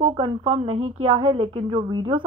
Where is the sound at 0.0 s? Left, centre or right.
Right.